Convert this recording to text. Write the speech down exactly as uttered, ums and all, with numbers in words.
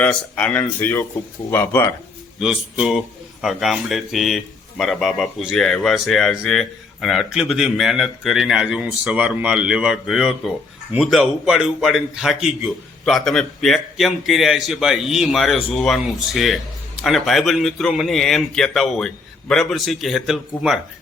સરસ આનંદ થયો, ખૂબ ખૂબ આભાર. દોસ્તો, આ ગામડેથી મારા બા બાપુજી આવ્યા છે આજે અને આટલી બધી મહેનત કરીને આજે હું સવારમાં લેવા ગયો હતો, મુદ્દા ઉપાડી ઉપાડીને થાકી ગયો. તો આ તમે પેક કેમ કર્યા છે બા, એ મારે જોવાનું છે. અને ભાઈબંધ મિત્રો મને એમ કહેતા હોય, બરાબર છે, કે હેતલ કુમાર.